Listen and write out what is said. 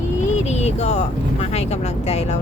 ดีก็มาให้กำลังใจเรา